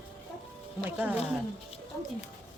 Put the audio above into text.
Oh my god. 짱찐.